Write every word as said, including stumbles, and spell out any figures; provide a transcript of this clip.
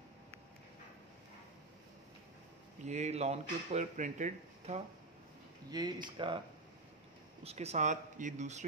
ये लॉन के ऊपर प्रिंटेड था। ये इसका उसके साथ ये दूसरे।